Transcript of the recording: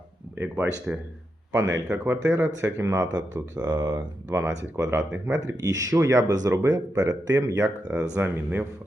Як бачите, панелька квартира, ця кімната тут 12 квадратних метрів. І що я би зробив перед тим, як замінив